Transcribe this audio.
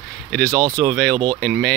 It is also available in